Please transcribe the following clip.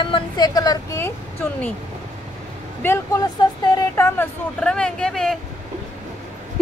Lemon से colour की चुन्नी, बिल्कुल सस्ते रेटा में सूट रहेंगे वे।